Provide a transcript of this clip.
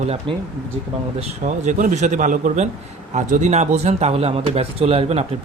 আপনি জিকে বাংলাদেশ সহ যে কোনো বিষয়তে ভালো করবেন। আর যদি না বোঝেন তাহলে আমাদের ব্যাচে চলে আসবেন, আপনি।